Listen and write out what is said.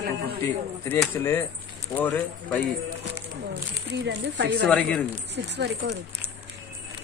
250, 3XL, 4, 5. 3லேருந்து 5 6 வரைக்கும் இருக்கு. 6 வரைக்கும் இருக்கு.